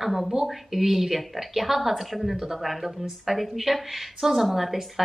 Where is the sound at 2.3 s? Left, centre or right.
Centre.